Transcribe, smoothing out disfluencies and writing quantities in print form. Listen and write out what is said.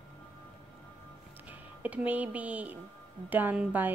It may be done by